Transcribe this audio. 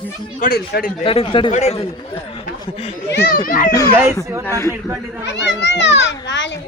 ಕೊಡಿಲ್ ಕೊಡಿಲ್. ತಡಿ ತಡಿ. ಗೈಸ್, ಇವ್ನು ನನ್ನ ಹಿಡ್ಕೊಂಡಿದ್ದಾನಲ್ಲ.